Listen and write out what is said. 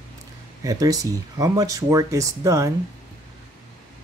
Letter C, how much work is done?